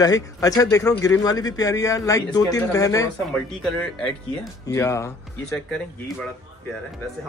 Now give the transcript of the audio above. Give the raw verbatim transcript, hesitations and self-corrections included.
अच्छा देख रहा हूँ ग्रीन वाली भी प्यारी है, लाइक दो तीन बहनें। थोड़ा सा multi colour add किया या ये चेक करें, यही बड़ा प्यारा है। वैसे।